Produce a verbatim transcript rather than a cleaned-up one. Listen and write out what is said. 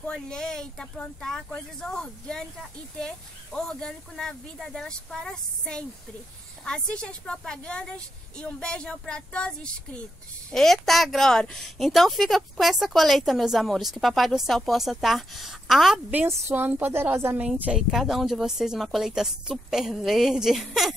Colheita, plantar coisas orgânicas e ter orgânico na vida delas para sempre. Assista as propagandas e um beijão para todos os inscritos. Eita, glória! Então fica com essa colheita, meus amores, que Papai do Céu possa estar abençoando poderosamente aí cada um de vocês, uma colheita super verde.